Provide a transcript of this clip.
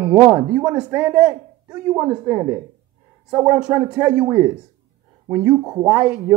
One. Do you understand that? Do you understand that? So what I'm trying to tell you is, when you quiet